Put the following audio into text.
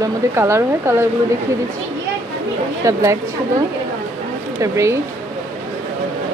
মধ্যে কালার হয়, কালারগুলো দেখিয়ে দিচ্ছি। একটা ব্ল্যাক ছিল, একটা রেড।